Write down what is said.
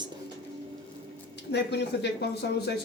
Дай понюхати, як вам саме.